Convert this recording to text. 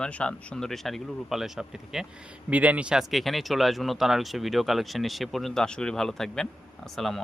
সুন্দর এই শাড়িগুলো রূপালয় শপটি থেকে। বিদায় নিচ্ছি আজকে এখানেই, চলে আসবো নতুন আরেকটি ভিডিও কালেকশন নিয়ে। সে পর্যন্ত আশা করি ভালো থাকবেন। আসসালামু।